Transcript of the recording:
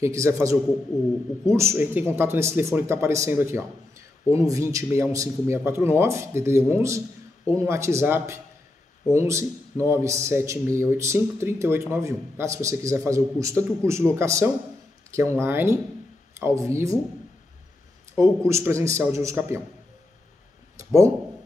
Quem quiser fazer o curso, entre em contato nesse telefone que está aparecendo aqui, ó. Ou no 20 615649, DDD 11, ou no WhatsApp 11 97685 3891, tá? Se você quiser fazer o curso, tanto o curso de locação, que é online, ao vivo, ou o curso presencial de usucapião. Tá bom?